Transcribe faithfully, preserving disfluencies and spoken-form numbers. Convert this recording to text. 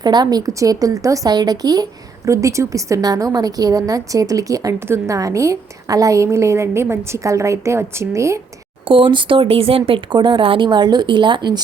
ఇక్కడ మీకు చేతులతో సైడ్కి రుద్ది చూపిస్తున్నాను, మనకి ఏదన్నా చేతులకి అంటుతుందా అని. అలా ఏమీ లేదండి, మంచి కలర్ అయితే వచ్చింది. కోన్స్తో డిజైన్ పెట్టుకోవడం రాని వాళ్ళు ఇలా.